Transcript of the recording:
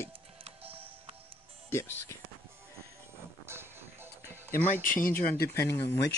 Disc. It might change on depending on which.